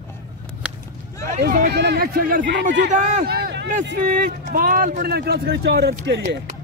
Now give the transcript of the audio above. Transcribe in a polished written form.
इस दफा खेला next fielder मौजूद है, मिसफील्ड, बॉल बड़ी लाइन क्रॉस करी 4 रन के लिए।